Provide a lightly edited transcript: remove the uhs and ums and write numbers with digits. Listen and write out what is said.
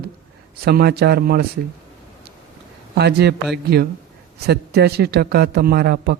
સમાચાર મળશે. આજે ભાગ્ય 87% તમારા પક્ષ.